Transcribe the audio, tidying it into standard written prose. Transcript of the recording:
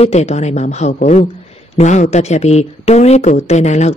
တည်သွားနိုင်မှာမဟုတ်ဘူး။နွားကိုတပ်ဖြတ်ပြီးတောရဲကိုတည်နိုင်လောက်